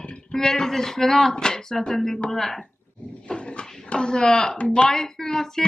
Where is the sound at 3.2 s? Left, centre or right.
Left.